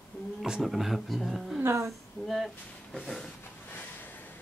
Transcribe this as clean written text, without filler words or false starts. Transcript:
It's not going to happen, is it? No. No.